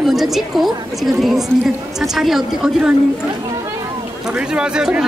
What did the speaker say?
먼저 찍고 찍어드리겠습니다. 자, 자리 어디로 왔는가? 자, 밀지 마세요. 밀지.